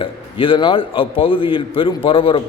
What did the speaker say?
இதனால் அப்பகுதியில் பெரும் பரபரப்பு.